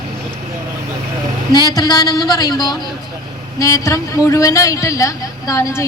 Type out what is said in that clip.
നേത്രദാനം എന്ന് പറയുമ്പോൾ നേത്രം മുഴുവനായിട്ടല്ല ദാനം.